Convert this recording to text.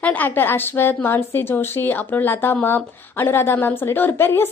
and actor Ashwath, Mansi Joshi, அப்புறம் Latha ma'am, Anuradha ma'am சொல்லிட்டு ஒரு பெரிய